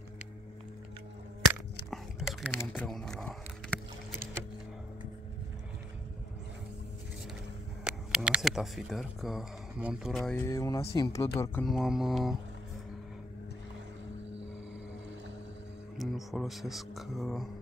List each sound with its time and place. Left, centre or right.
1.9 s whispering: centre
2.5 s speech: centre
7.8 s speech: centre
10.8 s speech: left
11.1 s speech: centre
16.0 s speech: centre